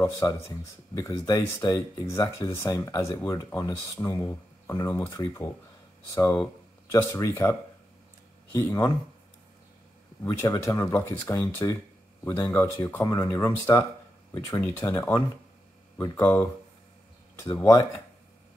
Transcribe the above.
Off side of things, because they stay exactly the same as it would on a normal 3-port. So just to recap, heating on, whichever terminal block it's going to, will then go to your common on your Roomstat, which when you turn it on would go to the white.